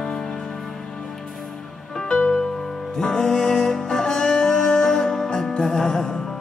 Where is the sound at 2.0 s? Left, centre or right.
Left.